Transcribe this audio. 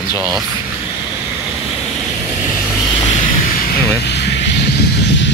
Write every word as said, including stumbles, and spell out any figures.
Off. Anyway.